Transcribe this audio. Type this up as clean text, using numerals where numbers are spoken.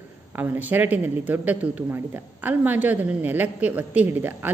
ಅವನ ಶರಟಿನಲ್ಲಿ ದೊಡ್ಡ ತೂತು ಮಾಡಿದ. ಅಲ್ಮಾಂಜೋ ಅದನ್ನು ನೆಲಕ್ಕೆ ಒತ್ತಿ ಹಿಡಿದ.